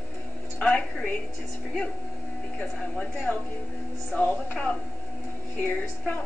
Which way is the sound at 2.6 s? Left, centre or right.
Centre.